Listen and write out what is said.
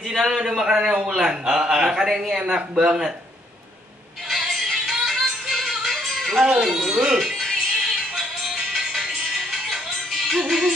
Original udah makanan yang Wulan. Makanya ini enak banget.